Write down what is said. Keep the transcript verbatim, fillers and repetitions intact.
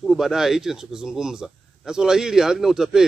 Baadaye hichi ninachokizungumza, na swala hili halina utapeli.